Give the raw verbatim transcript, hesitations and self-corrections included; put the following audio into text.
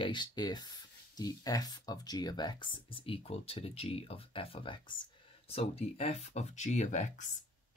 If the f of g of x is equal to the g of f of x. So the f of g of x